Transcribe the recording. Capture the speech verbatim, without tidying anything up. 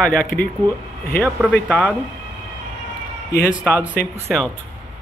Acrílico reaproveitado e resultado cem por cento.